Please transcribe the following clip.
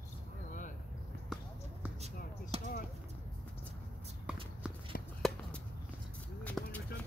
All right. Good start, good start. You win one return.